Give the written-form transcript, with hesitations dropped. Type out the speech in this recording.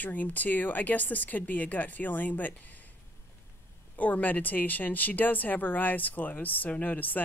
Dream 2. I guess this could be a gut feeling, or meditation. She does have her eyes closed, so notice that.